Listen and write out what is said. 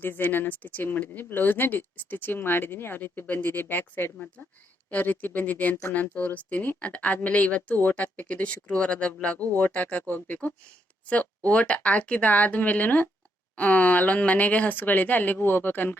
ಡಿಸೈನನ್ನು stitching ಮಾಡಿದ್ದೀನಿ. ಬ್ಲೌಸ್ನೇ stitching ಮಾಡಿದ್ದೀನಿ. ಯಾವ ರೀತಿ ಬಂದಿದೆ, ಬ್ಯಾಕ್ ಸೈಡ್ ಮಾತ್ರ ಯಾವ ರೀತಿ ಬಂದಿದೆ ಅಂತ ನಾನು ತೋರಿಸ್ತೀನಿ. ಅದಾದಮೇಲೆ ಇವತ್ತು ಓಟ್ ಹಾಕ್ಬೇಕಿದ್ದು ಶುಕ್ರವಾರದ ವ್ಲಾಗು, ಓಟ್ ಹಾಕಕ್ಕೆ ಹೋಗಬೇಕು. ಸೊ ಓಟ್ ಹಾಕಿದಾದ್ಮೇಲೆನೂ ಅಲ್ಲೊಂದು ಮನೆಗೆ ಹಸುಗಳಿದೆ, ಅಲ್ಲಿಗೂ ಹೋಗ್ಬೇಕು.